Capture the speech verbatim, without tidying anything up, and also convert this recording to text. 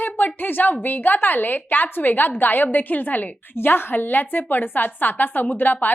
हे पठ्ठे ज्या वेगात आले त्याच वेगात गायब देखील झाले. या हल्ल्याचे पडसाद साता समुद्रापार.